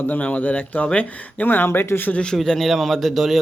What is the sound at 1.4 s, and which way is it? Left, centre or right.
Speech, left.